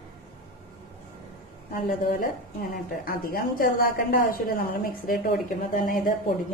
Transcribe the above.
നല്ലതുപോലെ ഇങ്ങനെ ഇട്ട്, അധികം ചെറുതാക്കേണ്ട ആവശ്യമില്ല. നമ്മൾ മിക്സിയിലിട്ട് ഓടിക്കുമ്പോൾ തന്നെ ഇത് പൊടിഞ്ഞു.